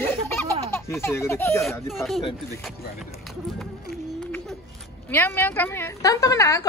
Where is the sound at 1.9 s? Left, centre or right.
Centre.